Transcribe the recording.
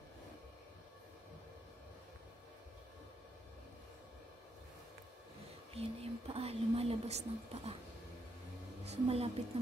Ayan na yung paa, lumalabas ng paa. So malapit na.